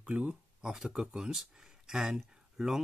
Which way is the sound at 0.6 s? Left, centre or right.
Centre.